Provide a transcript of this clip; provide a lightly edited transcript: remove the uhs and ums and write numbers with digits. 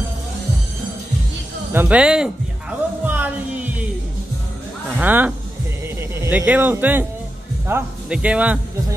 Don P. Ajá. ¿De qué va usted? ¿Ah? ¿De qué va? Yo soy